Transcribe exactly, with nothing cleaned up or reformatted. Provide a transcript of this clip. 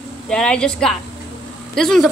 That I just got. This one's the